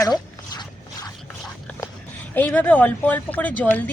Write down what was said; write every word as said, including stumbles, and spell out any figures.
এইভাবে অল্প অল্প করে জল।